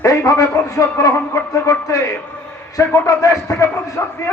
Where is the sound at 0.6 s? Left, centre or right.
Left.